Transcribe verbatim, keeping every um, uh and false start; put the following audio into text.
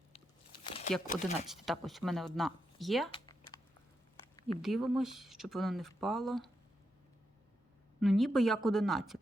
Як одинадцять. Так, ось у мене одна є. І дивимось, щоб воно не впало. Ну, ніби як одинадцять.